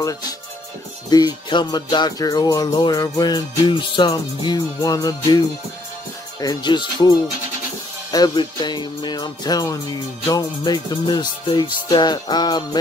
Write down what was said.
Become a doctor or a lawyer and do something you want to do. And just fool everything, man. I'm telling you, don't make the mistakes that I made.